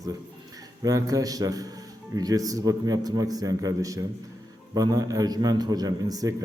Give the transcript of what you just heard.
Ve arkadaşlar, ücretsiz bakım yaptırmak isteyen kardeşlerim bana Ercüment Hocam Instagram.